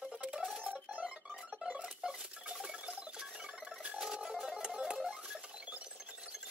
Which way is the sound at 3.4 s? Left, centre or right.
Right.